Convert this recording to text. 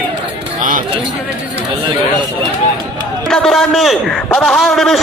దూరాన్ని 16 నిమిషాలు.